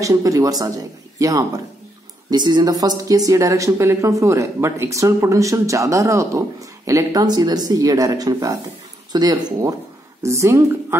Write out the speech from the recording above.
पे रिवर्स आ जाएगा। यहाँ पर this is in the first case, ये डायरेक्शन पे इलेक्ट्रॉन फ्लो है, but external potential ज्यादा रहा तो इलेक्ट्रॉन्स इधर से ये डायरेक्शन पे आते हैं। So therefore zinc.